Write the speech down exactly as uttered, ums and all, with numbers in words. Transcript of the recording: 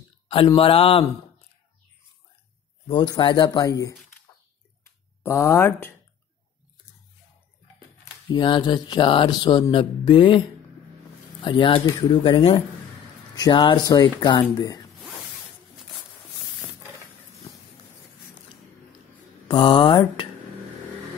अल-मराम, बहुत फ़ायदा पाइए। पाठ यहाँ से चार सौ नब्बे और यहाँ से शुरू करेंगे चार सौ इक्यानवे। पाठ।